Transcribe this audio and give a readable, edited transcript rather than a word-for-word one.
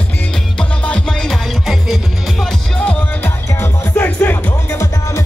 Sing, sing.